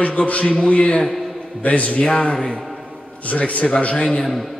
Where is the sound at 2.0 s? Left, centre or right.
Left.